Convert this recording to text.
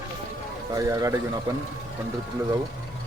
आता या गाड्या घेऊन आपण पंढरपूरला जाऊ.